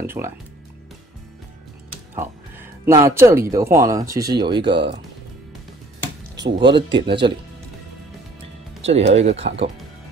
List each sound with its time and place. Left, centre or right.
0.0 s speech: centre
2.8 s speech: centre
6.3 s speech: centre
8.8 s speech: right